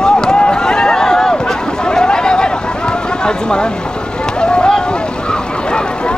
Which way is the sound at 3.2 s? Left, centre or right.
Left.